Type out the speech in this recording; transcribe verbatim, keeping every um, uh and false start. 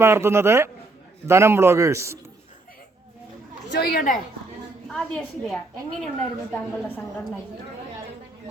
പകർത്തുന്നത് ധനം വ്ളോഗേഴ്സ്. ചോദിക്കട്ടെ ആദ്യ ശരിയാ, എങ്ങനെയുണ്ടായിരുന്നു താങ്കളുടെ സംഘടന?